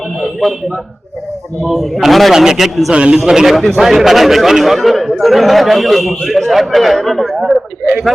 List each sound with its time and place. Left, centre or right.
0.2 s a sound: centre
1.6 s speech: centre
2.9 s a man's voice: right
3.2 s a man's voice: centre